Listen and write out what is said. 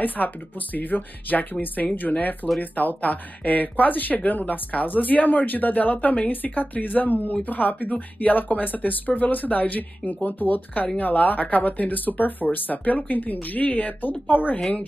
Mais rápido possível, já que o incêndio, né, florestal tá quase chegando nas casas, e a mordida dela também cicatriza muito rápido e ela começa a ter super velocidade, enquanto o outro carinha lá acaba tendo super força. Pelo que eu entendi, é todo Power Ranger.